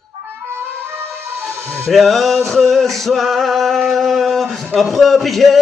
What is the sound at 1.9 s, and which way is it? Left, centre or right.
Male singing, centre.